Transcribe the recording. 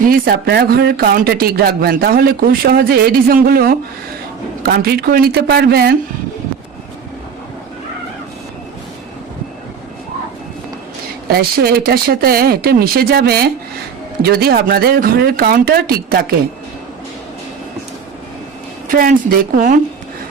Please আপনারা ঘরের কাউন্টটা ঠিক রাখবেন, তাহলে খুব সহজে এই ডিজাইনগুলো কমপ্লিট করে নিতে পারবেন। এসে এটার সাথে এটা মিশে যাবে যদি আপনাদের ঘরের কাউন্টার ঠিক থাকে। ফ্রেন্ডস দেখুন,